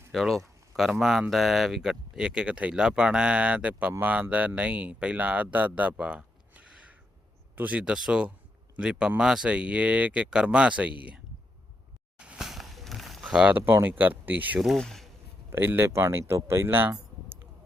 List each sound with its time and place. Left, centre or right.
0.1 s speech: centre
12.1 s a sound: centre
13.2 s speech: centre
13.8 s speech: right
14.8 s speech: centre
15.4 s speech: right